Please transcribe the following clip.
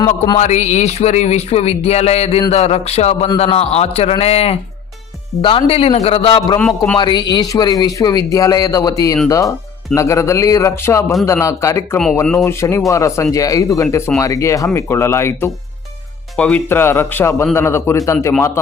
ಬ್ರಹ್ಮಕುಮಾರಿ ಈಶ್ವರಿ ವಿಶ್ವವಿದ್ಯಾಲಯದಿಂದ ರಕ್ಷಾಬಂಧನ ಆಚರಣೆ. ದಾಂಡೇಲಿ ನಗರದ ಬ್ರಹ್ಮಕುಮಾರಿ ಈಶ್ವರಿ ವಿಶ್ವವಿದ್ಯಾಲಯದ ವತಿಯಿಂದ ನಗರದಲ್ಲಿ ರಕ್ಷಾಬಂಧನ ಕಾರ್ಯಕ್ರಮವನ್ನು ಶನಿವಾರ ಸಂಜೆ 5 ಗಂಟೆ ಸುಮಾರಿಗೆ ಹಮ್ಮಿಕೊಳ್ಳಲಾಯಿತು. ಪವಿತ್ರ ರಕ್ಷಾಬಂಧನದ ಕುರಿತಂತೆ.